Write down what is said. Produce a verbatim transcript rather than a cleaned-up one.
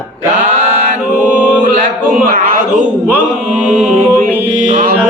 কানু লাকুম আদুওয়াম মুবিনা।